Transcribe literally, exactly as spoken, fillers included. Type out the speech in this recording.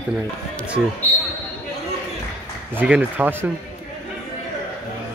Tonight. Let's see. Is he gonna toss him?